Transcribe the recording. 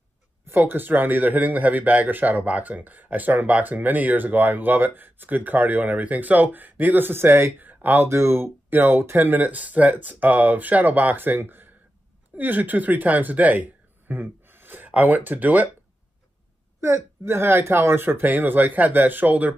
focused around either hitting the heavy bag or shadowboxing. I started boxing many years ago. I love it. It's good cardio and everything. So needless to say, I'll do, 10-minute sets of shadowboxing, usually 2-3 times a day. I went to do it. That high tolerance for pain was like, had that shoulder